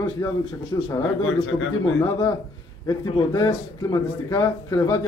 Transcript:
1.640, ενδοσκοπική μονάδα, εκτυπωτές, κλιματιστικά, κρεβάτια.